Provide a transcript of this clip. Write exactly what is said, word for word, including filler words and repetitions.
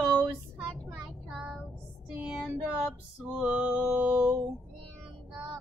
Toes. Touch my toes. Stand up slow. Stand up.